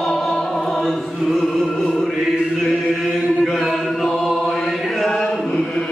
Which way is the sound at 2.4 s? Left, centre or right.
Centre.